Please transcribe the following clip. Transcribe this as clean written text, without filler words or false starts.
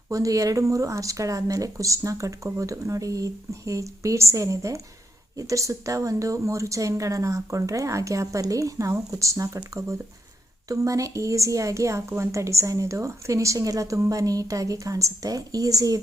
ಒಂದು 2-3 ಆರ್ಚ್ಗಳಾದಮೇಲೆ ಕುಚ್ಚನ್ನ ಕಟ್ಕೋಬೋದು. ನೋಡಿ, ಈ ಬೀಡ್ಸ್ ಏನಿದೆ ಇದ್ರ ಸುತ್ತ ಒಂದು 3 ಚೈನ್ಗಳನ್ನು ಹಾಕ್ಕೊಂಡ್ರೆ ಆ ಗ್ಯಾಪಲ್ಲಿ ನಾವು ಕುಚ್ಚನ್ನ ಕಟ್ಕೋಬೋದು. ತುಂಬಾ ಈಸಿಯಾಗಿ ಹಾಕುವಂಥ ಡಿಸೈನ್ ಇದು. ಫಿನಿಶಿಂಗ್ ಎಲ್ಲ ತುಂಬ ನೀಟಾಗಿ ಕಾಣಿಸುತ್ತೆ, ಈಸಿ.